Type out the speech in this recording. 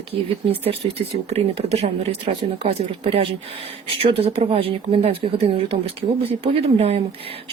Від Міністерства юстиції України про державну реєстрацію наказів, розпоряджень щодо запровадження комендантської години у Житомирській області повідомляємо.